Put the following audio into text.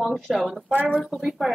Show, and the fireworks will be fired.